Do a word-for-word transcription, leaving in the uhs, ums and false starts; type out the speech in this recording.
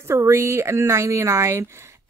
three ninety-nine.